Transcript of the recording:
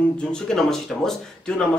जुनसुकै number system होस्, त्यो नम्बर।